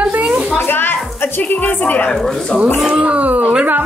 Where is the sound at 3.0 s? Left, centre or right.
Right.